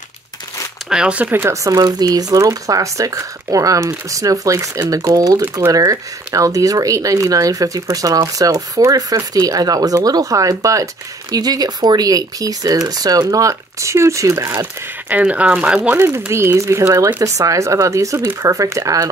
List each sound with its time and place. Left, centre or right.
0.8 s speech: centre
1.2 s speech: right
1.5 s speech: right
11.3 s speech: right
15.0 s speech: centre
16.0 s speech: right